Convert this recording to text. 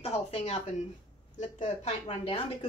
The whole thing up and let the paint run down, because